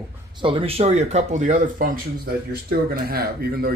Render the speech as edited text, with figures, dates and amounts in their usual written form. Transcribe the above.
So let me show you a couple of the other functions that you're still going to have, even though